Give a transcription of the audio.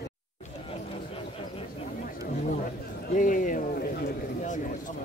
Yeah.